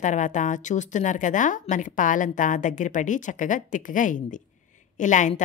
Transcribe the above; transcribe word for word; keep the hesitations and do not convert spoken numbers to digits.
తర్వాత చూస్తున్నారు కదా, మనకి పాలంతా దగ్గర పడి చక్కగా తిక్కగా అయింది. ఇలా అయిన.